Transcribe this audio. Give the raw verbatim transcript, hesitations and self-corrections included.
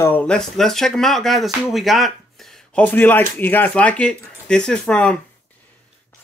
So let's let's check them out, guys. Let's see what we got. Hopefully, you like you guys like it. This is from.